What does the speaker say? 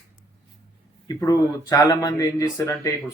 ఇప్పుడు చాలా మంది ఏం చేస్తారంటే ఇప్పుడు.